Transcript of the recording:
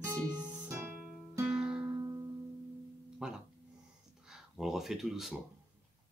6, 5. Voilà. On le refait tout doucement.